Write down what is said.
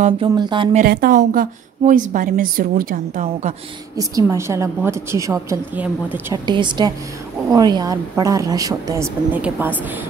जो मुल्तान में रहता होगा वो इस बारे में ज़रूर जानता होगा। इसकी माशाल्लाह बहुत अच्छी शॉप चलती है, बहुत अच्छा टेस्ट है और यार बड़ा रश होता है इस बंदे के पास।